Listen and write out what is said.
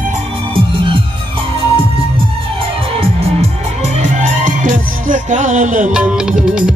కష్టకాలమందు.